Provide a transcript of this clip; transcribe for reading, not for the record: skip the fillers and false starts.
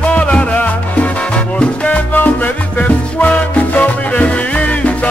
Volará? ¿Por qué no me dices cuándo, mi negrita?